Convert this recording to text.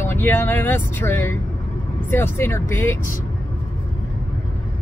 Going, yeah, I know that's true. Self-centered bitch.